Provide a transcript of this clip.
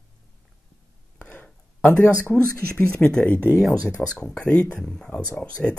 Andreas Gursky spielt mit der Idee, aus etwas Konkretem, also aus